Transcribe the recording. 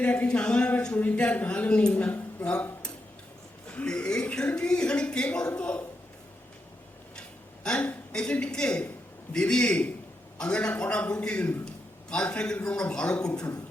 রাখিস, আমার আবার শরীরটা আর ভালো নেই মা। এই ছেলেটি এখানে কে বলো তো? হ্যাঁ, এই ছেলেটি কে? দিদি, আমি একটা কথা বলছি, কিন্তু কাজটা কিন্তু তোমরা ভালো করছো না।